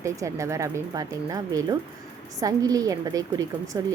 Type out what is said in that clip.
சேர்ந்தவர் அப்படின்னு பார்த்தீங்கன்னா வேலூர். சங்கிலி என்பதை குறிக்கும் சொல்.